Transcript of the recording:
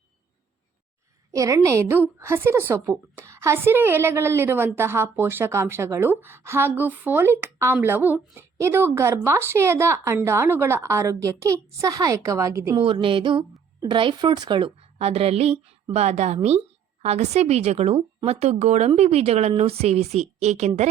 ಎರಡನೆಯದು ಹಸಿರು ಸೊಪ್ಪು. ಹಸಿರು ಎಲೆಗಳಲ್ಲಿರುವಂತಹ ಪೋಷಕಾಂಶಗಳು ಹಾಗೂ ಫೋಲಿಕ್ ಆಮ್ಲವು ಇದು ಗರ್ಭಾಶಯದ ಅಂಡಾಣುಗಳ ಆರೋಗ್ಯಕ್ಕೆ ಸಹಾಯಕವಾಗಿದೆ. ಮೂರನೆಯದು ಡ್ರೈ ಫ್ರೂಟ್ಸ್ಗಳು. ಅದರಲ್ಲಿ ಬಾದಾಮಿ, ಅಗಸೆ ಬೀಜಗಳು ಮತ್ತು ಗೋಡಂಬಿ ಬೀಜಗಳನ್ನು ಸೇವಿಸಿ, ಏಕೆಂದರೆ.